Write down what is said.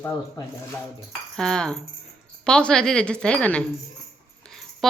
पाऊस पडल्यावर लावल्या. हा, पावसाळ्यात येते जास्त आहे का नाही?